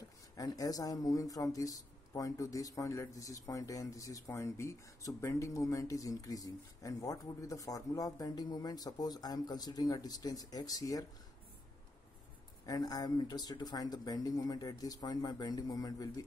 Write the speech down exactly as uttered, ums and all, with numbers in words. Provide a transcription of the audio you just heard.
And as I am moving from this point to this point, let this is point A and this is point B, so bending moment is increasing. And what would be the formula of bending moment? Suppose I am considering a distance x here and I am interested to find the bending moment at this point. My bending moment will be